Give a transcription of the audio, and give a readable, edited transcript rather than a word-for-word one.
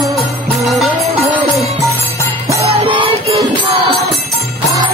Hare Hare, Hare Krishna.